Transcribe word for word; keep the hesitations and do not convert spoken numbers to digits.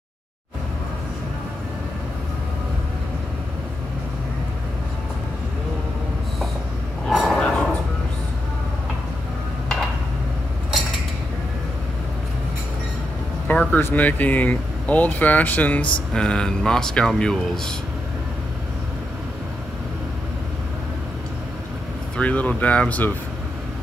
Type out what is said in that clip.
Parker's making old fashions and Moscow mules. Three little dabs of